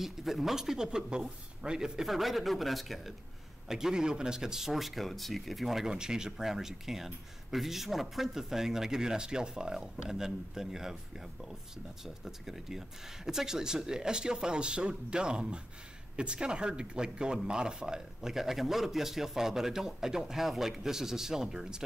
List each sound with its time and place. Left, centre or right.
0.0 s speech: centre
3.6 s speech: centre
12.3 s speech: centre